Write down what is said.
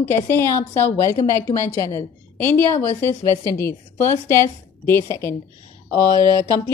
कैसे हैं आप सब? Welcome back to my channel. India versus West Indies, first test day second और कंप्लीट।